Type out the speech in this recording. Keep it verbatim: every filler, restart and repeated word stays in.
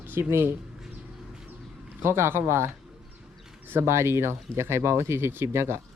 คลิปนี้ ขอกล่าวคำว่า สบายดีเนาะอยากให้เบาที่เฮ็ดคลิปเนี้ยก็